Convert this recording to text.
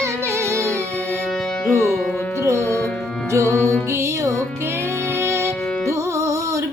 রুদ্র যোগী ওকে।